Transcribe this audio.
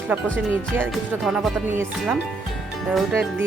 কষে নিয়েছি, আর কিছুটা ধনে পাতা নিয়ে এসেছিলাম, তো ওটা দিয়ে।